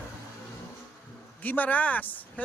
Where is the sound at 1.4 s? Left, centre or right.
Left.